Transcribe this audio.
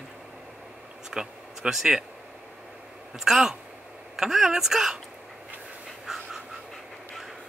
Let's go. Let's go see it. Let's go. Come on, let's go.